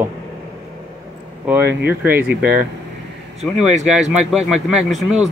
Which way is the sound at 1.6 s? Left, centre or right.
Right.